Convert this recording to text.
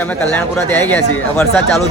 અમે કલ્યાણપુરાથી આવી ગયા છીએ. વરસાદ ચાલુ.